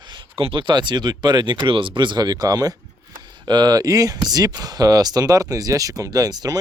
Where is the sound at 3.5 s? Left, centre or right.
Right.